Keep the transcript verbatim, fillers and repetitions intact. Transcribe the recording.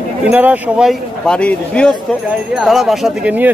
ইনারা সবাই বাড়ির গৃহস্থ, তারা বাসা থেকে নিয়ে।